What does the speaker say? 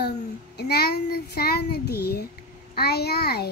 Insanity. Aye aye.